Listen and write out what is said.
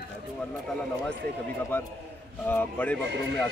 तो अल्लाह ताला नवाजते कभी कभार बड़े बकरों में।